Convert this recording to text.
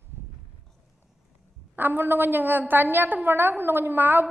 நம்ம இன்னும் கொஞ்சம் தண்ணியாட்டம் போனால் இன்னும் கொஞ்சம் மாவு.